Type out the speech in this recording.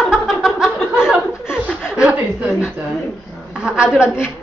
그럴 때 있어요, 진짜. 아, 아들한테.